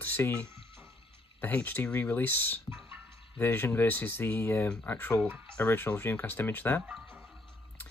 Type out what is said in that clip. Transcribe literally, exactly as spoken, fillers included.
To see the H D re-release version versus the um, actual original Dreamcast image there.